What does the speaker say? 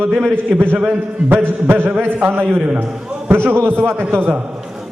Володимирович і Бежевець Анна Юрівна. Прошу голосувати, хто за.